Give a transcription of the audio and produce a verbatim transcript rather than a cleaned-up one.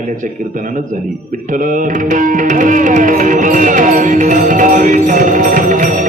कीर्तनानच झाली. विठ्ठल.